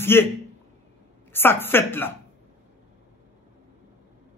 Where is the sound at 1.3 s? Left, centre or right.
Centre.